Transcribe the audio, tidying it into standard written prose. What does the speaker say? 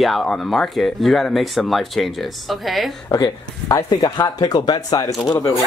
Out on the market, you got to make some life changes. Okay. Okay, I think a hot pickle bedside is a little bit